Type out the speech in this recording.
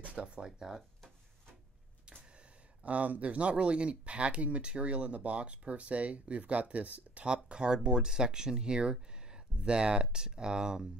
Stuff like that. There's not really any packing material in the box per se. We've got this top cardboard section here that